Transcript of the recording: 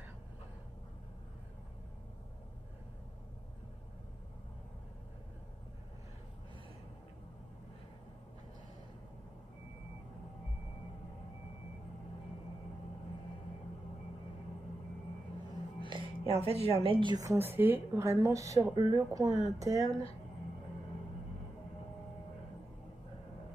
Et en fait, je vais mettre du foncé vraiment sur le coin interne.